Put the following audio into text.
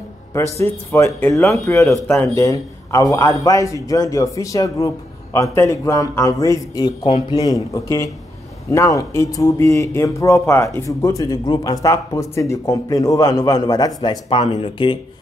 persists for a long period of time, then I will advise you join the official group on Telegram and raise a complaint, okay? Now, it will be improper if you go to the group and start posting the complaint over and over and over. That's like spamming, okay?